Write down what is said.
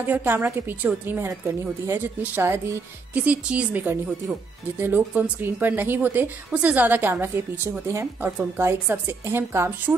और कैमरा के पीछे उतनी मेहनत करनी होती है जितनी शायद ही किसी चीज में करनी होती हो। जितने लोग फिल्म स्क्रीन पर नहीं होते उससे ज्यादा कैमरा के पीछे होते हैं और फिल्म का एक सबसे अहम काम शूट।